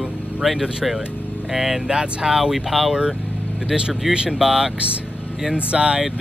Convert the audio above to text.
Right into the trailer. And that's how we power the distribution box inside.